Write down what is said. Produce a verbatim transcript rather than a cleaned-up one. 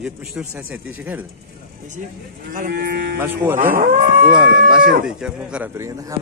Yetmish to'rt sakson yetti. Eshik qayerda? Eshik qalin. Mana shu Quvada. Quvada, mana shu yerda ekan, buni qarab turing endi.